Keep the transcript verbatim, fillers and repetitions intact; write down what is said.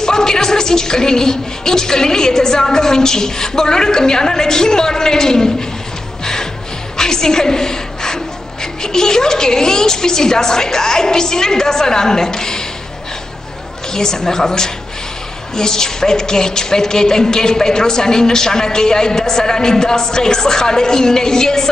Պատկերացնում ես ինչ կլինի, ինչ կլինի, եթե զանգը հնչի, բոլորը կմիանան այդ հիմարներին։ Այսինքն, իհարկե, ինչպիսի դասղեկ, այդպիսին էլ դասարանն է։ Ես եմ մեղավոր։ Ես չպետք է, չպետք է այդ ընկեր Պետրոսյանին նշանակեի այդ դասարանի դասղեկ, սխալը իմն է, ես։